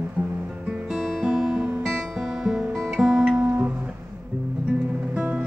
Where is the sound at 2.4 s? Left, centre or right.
Centre.